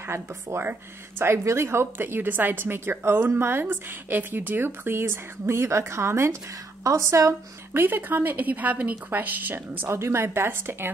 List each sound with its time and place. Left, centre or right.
0.0 s a woman's voice: right
7.7 s a woman's voice: right
9.8 s a woman's voice: right